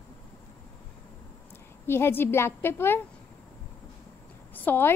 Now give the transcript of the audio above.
ये है जी black pepper, salt.